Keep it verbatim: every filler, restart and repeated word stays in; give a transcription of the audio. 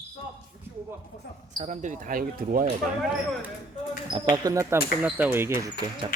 사람들이 다 여기 들어와야 돼. 아빠 끝났다면 끝났다고 얘기해 줄게. 자.